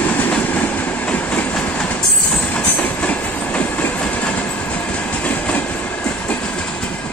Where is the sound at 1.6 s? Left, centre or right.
Centre.